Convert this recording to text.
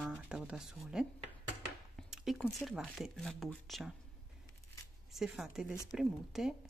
O da sole e conservate la buccia. Se fate le spremute.